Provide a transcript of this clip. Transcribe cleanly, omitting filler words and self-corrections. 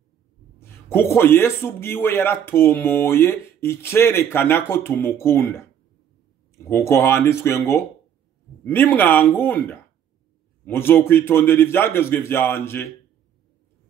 Kuko Yesu ubwiwe yaratomoye icerekana ko tumukunda. Nk'uko handitswe ngo: "Nimwankunda muzokwitondera ivyagezwe vyanje."